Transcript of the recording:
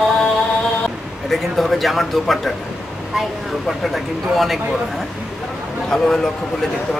এটা কিন্তু হবে জামার দোপাট্টাটা। দোপাট্টাটা কিন্তু অনেক বড়। হ্যাঁ, ভালোভাবে লক্ষ্য করলে দেখতে।